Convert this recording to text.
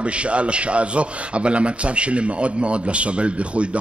בשעה לשעה זו, אבל המצב שלי מאוד מאוד לא סובל דיחוי.